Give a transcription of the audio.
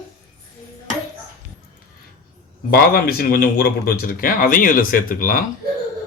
பாதாம் பிசின் கொஞ்சம் ஊற போட்டு வச்சுருக்கேன், அதையும் இதில் சேர்த்துக்கலாம்.